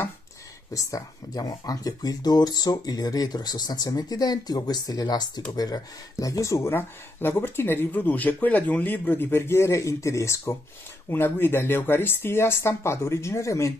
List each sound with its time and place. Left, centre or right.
0.7 s speech: left